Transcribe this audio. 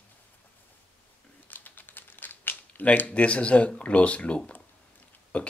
Like this is a closed loop. Okay.